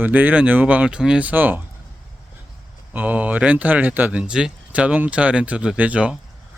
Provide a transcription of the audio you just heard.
내 이런 영어방을 통해서 렌탈을 했다든지 자동차 렌트도 되죠.